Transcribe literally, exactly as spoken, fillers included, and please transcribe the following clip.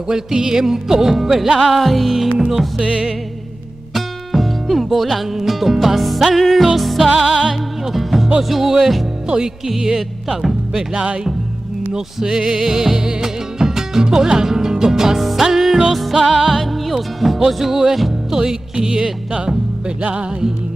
El tiempo, vela y no sé. Volando pasan los años, o yo estoy quieta, vela y no sé. Volando pasan los años, o yo estoy quieta, vela y